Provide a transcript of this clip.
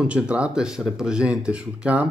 Concentrata, essere presente sul campo.